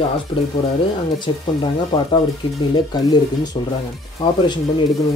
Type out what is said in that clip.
Hospital போகிறாரு. அங்கே check பண்ணுறாங்க. பார்த்தா அவர் கிட்னியில் கல் இருக்குன்னு சொல்கிறாங்க. ஆப்ரேஷன் பண்ணி எடுக்கணும்.